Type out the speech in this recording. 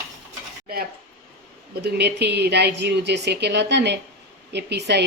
આપણે બધું મેથી, રાઈ, જીરું જે શેકેલા હતા ને એ પીસાઈ.